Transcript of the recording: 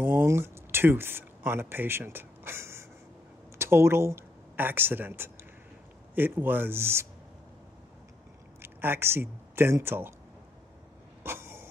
Wrong tooth on a patient. Total accident. It was accidental.